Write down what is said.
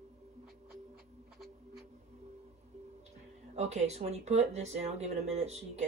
Okay, so when you put this in, I'll give it a minute so you